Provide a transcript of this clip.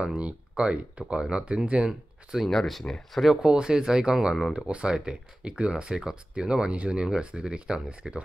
に1回とかな、全然普通になるしね。それを抗生剤ガンガン飲んで抑えていくような生活っていうのは20年ぐらい続けてきたんですけど。